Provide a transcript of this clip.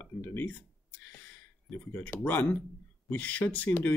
Underneath. And if we go to run, we should see him do